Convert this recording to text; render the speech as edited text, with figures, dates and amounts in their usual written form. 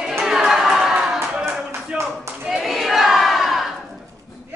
¡Viva la revolución! ¡Que viva!